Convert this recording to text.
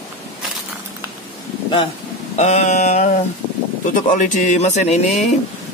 Nah, tutup oli di mesin ini.